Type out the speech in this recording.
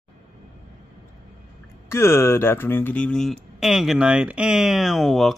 Good afternoon, good evening, and good night, and welcome.